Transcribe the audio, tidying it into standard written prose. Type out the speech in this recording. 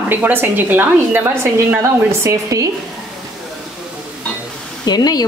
அப்படி கூட செஞ்சுக்கலாம். இந்த மாதிரி செஞ்சிங்கன்னா தான் உங்களுக்கு சேஃப்டி. எண்ணெய்.